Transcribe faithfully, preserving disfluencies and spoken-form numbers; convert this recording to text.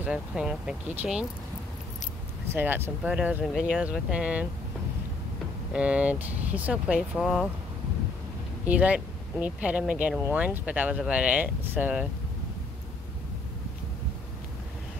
I was playing with my keychain. So I got some photos and videos with him. And he's so playful. He let me pet him again once, but that was about it. So.